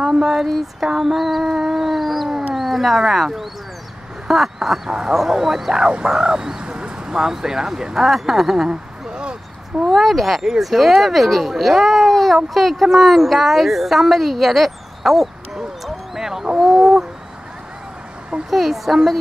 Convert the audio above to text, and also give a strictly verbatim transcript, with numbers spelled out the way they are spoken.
Somebody's coming around. Oh, watch out, Mom. Mom's saying I'm getting out of here. What activity. Yay. Okay, come on, guys. Somebody get it. Oh. Mammal. Oh. Okay, somebody.